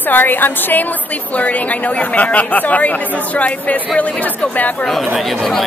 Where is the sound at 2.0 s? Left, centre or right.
Left.